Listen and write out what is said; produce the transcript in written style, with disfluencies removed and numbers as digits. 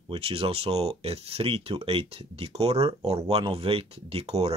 which is also a 3 to 8 decoder or 1 of 8 decoder.